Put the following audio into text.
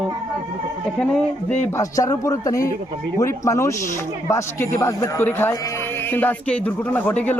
এখানে যে বাঁশঝাড়ের উপরে তিনি গরিব মানুষ বাঁশ কেটে বাঁশ বেত করে খায়, কিন্তু আজকে এই দুর্ঘটনা ঘটে গেল।